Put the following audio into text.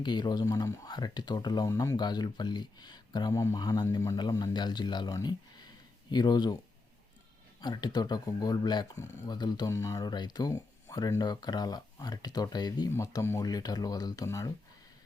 ఈరోజు మనం అరటి తోటలో ఉన్నాం. గాజులపల్లి గ్రామం, మహానంది మండలం, నంద్యాల జిల్లాలోని. ఈరోజు అరటి తోటకు గోల్డ్ బ్లాక్ వదులుతున్నాడు రైతు. 2 ఎకరాల అరటి తోట ఇది. మొత్తం 3 లీటర్లు వదులుతున్నాడు.